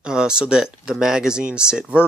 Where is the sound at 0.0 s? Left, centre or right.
Centre.